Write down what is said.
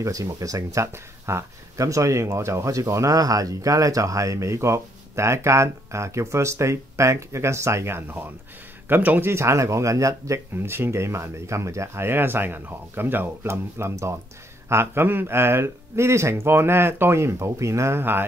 個節目嘅性質嚇。咁所以我就開始講啦嚇。而家咧就係美國第一間啊叫 First State Bank 一間細嘅銀行。咁總資產係講緊1億5000幾萬美金嘅啫，係一間細銀行，咁就冧冧檔嚇。咁呢啲情況咧當然唔普遍啦嚇。